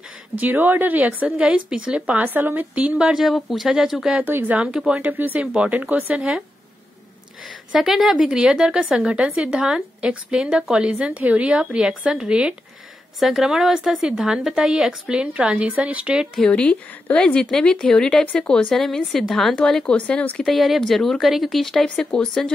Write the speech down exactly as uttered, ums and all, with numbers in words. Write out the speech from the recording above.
Zero order reaction guys पिछले पांच सालों में तीन बार जो है वो पूछा जा चुका है, तो एग्जाम के point of view से इंपॉर्टेंट क्वेश्चन है। सेकंड है अभिक्रिया दर का संघटन सिद्धांत, explain the collision theory of reaction rate. संक्रमण अवस्था सिद्धांत बताइए, explain transition state theory. तो गाइस जितने भी थ्योरी टाइप से क्वेश्चन है, मीन सिद्धांत वाले क्वेश्चन है, उसकी तैयारी आप जरूर करें, क्योंकि इस टाइप से क्वेश्चन जो।